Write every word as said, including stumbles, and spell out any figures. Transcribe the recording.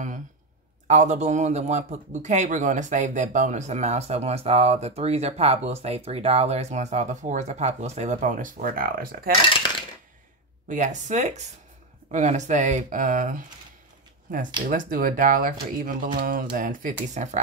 Um, all the balloons in one bouquet, we're gonna save that bonus amount. So once all the threes are popped, we'll save three dollars. Once all the fours are popped, we'll save a bonus four dollars, okay? We got six. We're gonna save, uh, let's see, let's do a dollar for even balloons and fifty cents for